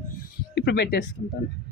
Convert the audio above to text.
ఇప్పుడు పెట్టేసుకుంటాను.